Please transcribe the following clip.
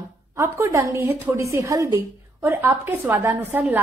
आपको डालनी है थोड़ी सी हल्दी और आपके स्वादानुसार लाल।